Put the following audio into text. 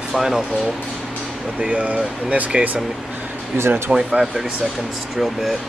Final hole with the, in this case I'm using a 25/32 drill bit.